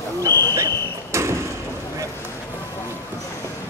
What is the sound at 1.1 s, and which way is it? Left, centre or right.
Sliding door, right.